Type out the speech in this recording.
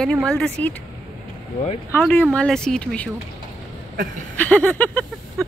Can you mull the seat? What? How do you mull a seat, Mishu?